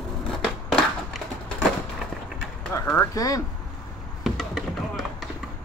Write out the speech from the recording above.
A hurricane? You know it.